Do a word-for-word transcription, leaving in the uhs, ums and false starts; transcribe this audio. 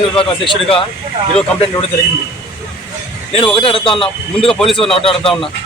విభాగం అధ్యక్షుడిగా ఈరోజు కంప్లైంట్ ఇవ్వడం జరిగింది. నేను ఒకటే అడుగుతా ఉన్నా, ముందుగా పోలీసు వారిని ఒకటే అడుగుతా ఉన్నా.